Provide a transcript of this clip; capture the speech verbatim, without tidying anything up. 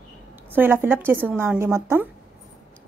So ఇలా fill up చేసుకుందామండి మొత్తం.